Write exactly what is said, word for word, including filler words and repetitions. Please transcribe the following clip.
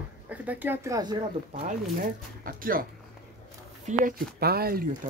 Essa daqui é a traseira do Palio, né? Aqui, ó. Fiat Palio, tá?